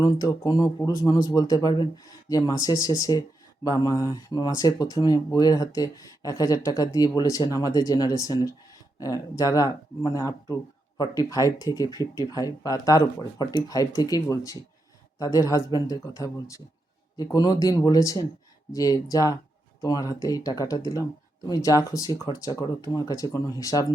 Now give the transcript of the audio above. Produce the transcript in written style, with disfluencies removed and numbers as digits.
বলুন তো, কোনো পুরুষ মানুষ বলতে পারবেন যে মাসের শেষে বা মাসের প্রথমে বউয়ের হাতে 1000 টাকা দিয়ে বলেছেন? আমাদের জেনারেশনের যারা মানে আপ টু 45 থেকে 55 বা তার উপরে, 45 থেকেই বলছি, তাদের হাজব্যান্ডদের কথা বলছি, যে কোনো দিন বলেছেন যে যা তোমার হাতে এই টাকাটা দিলাম, তুমি যা খুশি খরচা করো, তোমার কাছে কোনো হিসাব।